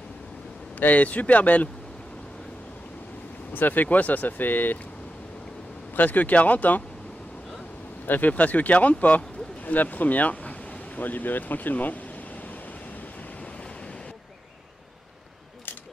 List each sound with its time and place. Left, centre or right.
0.7 s speech: left
3.5 s speech: left
5.9 s speech: left
8.1 s speech: left